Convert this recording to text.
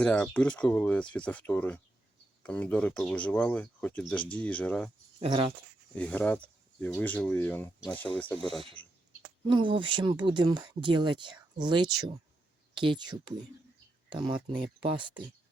Зря опрыскивали от фитофторы. Помидоры повыживали, хоть и дожди, и жара, Град. И град, и выжили, и он начали собирать уже. Ну, в общем, будем делать лечо, кетчупы, томатные пасты.